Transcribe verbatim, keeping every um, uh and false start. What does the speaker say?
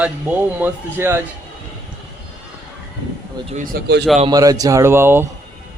આજ બહુ મસ્ત છે આજ. તમે જોઈ શકો છો આ અમારા ઝાડવાઓ.